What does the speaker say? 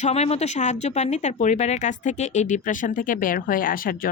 সময় মতো সাহায্য পাননি তার পরিবারের কাছ থেকে এই ডিপ্রেশন থেকে বের হয়ে আসার জন্য।